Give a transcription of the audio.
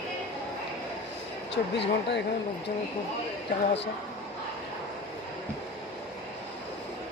24 ঘন্টা এখানে লোকজনের খুব যাওয়া আসা।